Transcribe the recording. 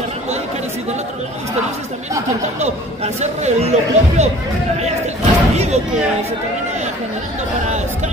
Agarrando a Ikaris y del otro lado Histeresis también intentando hacer lo propio. Ahí está el castigo que se termina generando para Sky.